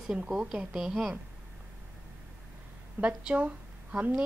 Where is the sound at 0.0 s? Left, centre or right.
Centre.